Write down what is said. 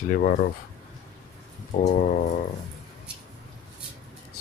Воров по.